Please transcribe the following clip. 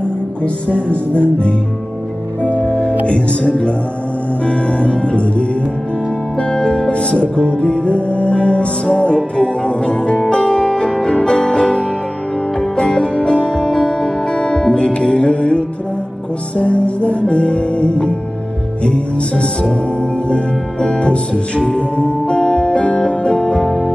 Ko se zdani in se glave ohladijo, vsak odide svojo pot. Nekega jutra, ko se zdani in se solze posušijo.